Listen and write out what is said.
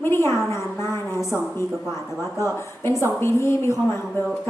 ไม่ได้ยาวนานมากนะ2 ปีกว่าๆแต่ว่าก็เป็น 2 ปีที่มีความหมายของเบล